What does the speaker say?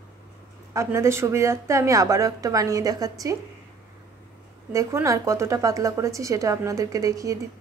আপনাদের সুবিধার্থে আমি আবারও একটা বানিয়ে দেখাচ্ছি। দেখুন আর কতটা পাতলা করেছি সেটা আপনাদেরকে দেখিয়ে।